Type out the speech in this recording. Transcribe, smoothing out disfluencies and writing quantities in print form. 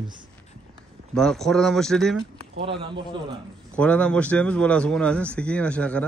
Qoradan boshlaylikmi? Qoradan boshlayveramiz. Qoradan boshlaymiz, bolasi o'nadi, sekin mana shunaqa qarab.